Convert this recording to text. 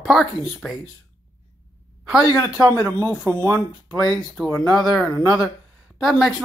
Parking space? How are you going to tell me to move from one place to another and another? That makes